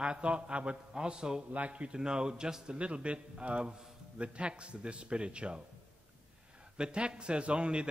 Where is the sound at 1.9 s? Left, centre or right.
Right.